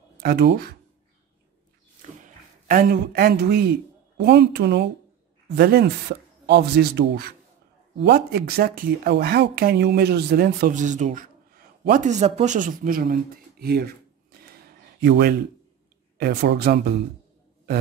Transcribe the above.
A door, and we want to know the length of this door. What exactly, or how can you measure the length of this door? What is the process of measurement here? You will, for example,